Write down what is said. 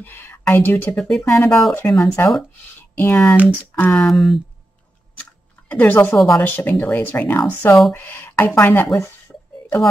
I do typically plan about 3 months out, and there's also a lot of shipping delays right now. So I find that with a lot